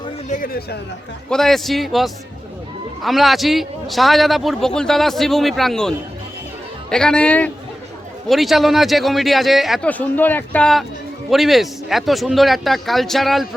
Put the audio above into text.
কোথায় এসছি বস? আমরা আছি শাহজাদাপুর বকুলতলা শ্রীভূমি প্রাঙ্গণ। এখানে পরিচালনা যে কমিটি আছে, এত সুন্দর একটা পরিবেশ, এত সুন্দর একটা কালচারাল।